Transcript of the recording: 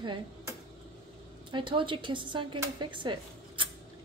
Okay. I told you kisses aren't gonna fix it.